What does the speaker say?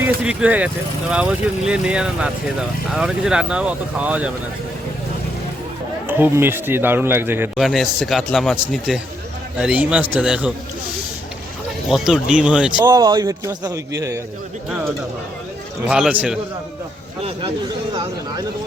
গেছি, বিক্রি হয়ে গেছে। তো বাবা বলছি নিলে নিয়ে আনা, না খেয়ে দাও। আর অনেক কিছু রান্না হবে, অত খাওয়াও যাবে না। খুব মিষ্টি, দারুণ লাগছে খেতে। ওখানে এসছে কাতলা মাছ নিতে। আর এই মাছটা দেখো কত ডিম হয়েছে। ও বাবা, ওই ভেটকি মাছটা বিক্রি হয়ে গেছে। ভালো ছিল।